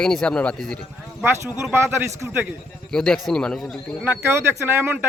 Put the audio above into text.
নিছে আপনার বাতিজিরে? বাসপুকুর বাজার স্কুল থেকে। কেউ দেখছেনি মানুষের দিক থেকে? না, কেউ দেখছে না এমন।